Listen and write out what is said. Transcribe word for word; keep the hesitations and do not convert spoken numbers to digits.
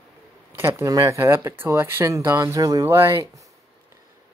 Captain America Epic Collection, Dawn's Early Light.